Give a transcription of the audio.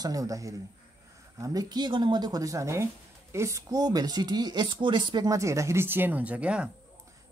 हुँदाखेरि हामीले के गर्नु मात्रै खोज्दैछ भने यसको भेलोसिटी यसको रेस्पेक्टमा चाहिँ हेर्दाखेरि चेन्ज हुन्छ क्या।